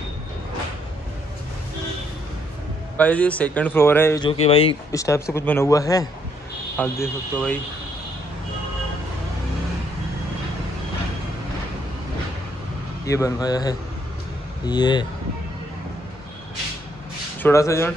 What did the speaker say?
भाई ये second floor है जो कि भाई इस टाइप से कुछ बना हुआ है, आप देख सकते हो भाई। ये बनवाया है, ये छोटा सा जो।